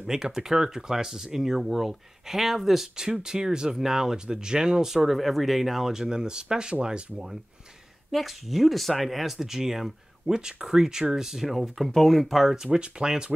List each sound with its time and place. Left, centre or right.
0.0 s speech: centre
5.1 s speech: centre
8.1 s speech: centre
12.6 s speech: right